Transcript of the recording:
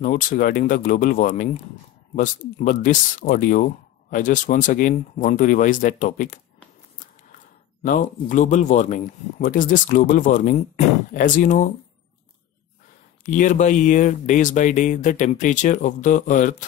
Notes regarding the global warming, but this audio I just once again want to revise that topic. Now, global warming. What is this global warming? As you know, year by year, days by day, the temperature of the earth